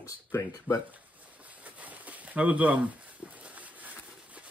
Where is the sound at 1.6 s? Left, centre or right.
Centre.